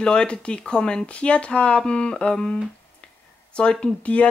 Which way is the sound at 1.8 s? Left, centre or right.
Centre.